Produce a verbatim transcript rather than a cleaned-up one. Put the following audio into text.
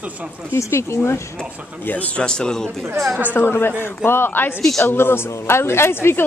Do you speak English? Yes, just a little bit. Just a little bit. Well, I speak a little. No, no, no, I, I speak a